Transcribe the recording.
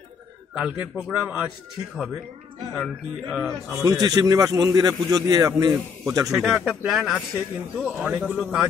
কালকের প্রোগ্রাম আজ ঠিক হবে, কারণ কি শুনছি শিবনিবাস মন্দিরে পুজো দিয়ে আপনি প্রচার শুরু সেটা একটা প্ল্যান আছে, কিন্তু অনেকগুলো কাজ।